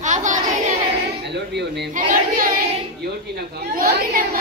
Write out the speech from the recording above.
Our Father in heaven, Hallowed be your name. Hallowed be your name. Your kingdom come. Your kingdom.